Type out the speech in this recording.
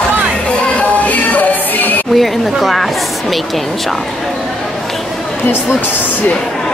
We are in the glass making shop. This looks sick.